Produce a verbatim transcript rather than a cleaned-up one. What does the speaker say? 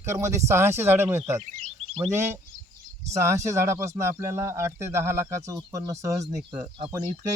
एकरमध्ये सहाशे झाडं मिळतात, म्हणजे सहाशे झाडापासून आपल्याला आठ ते दहा लाखाचं उत्पन्न सहज निघतं. आपण इतकं.